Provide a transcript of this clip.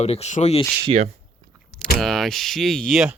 Що є ще? Ще є.